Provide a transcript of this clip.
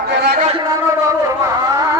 রাগাস না বাবুর মা।